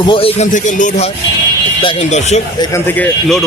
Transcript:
এইখান থেকে লোড হয়। দেখেন দর্শক, এখান থেকে লোড।